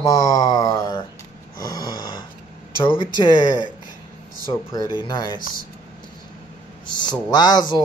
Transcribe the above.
Togetic. So pretty, nice. Salazzle.